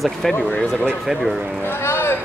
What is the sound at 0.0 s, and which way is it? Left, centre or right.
Speech, centre.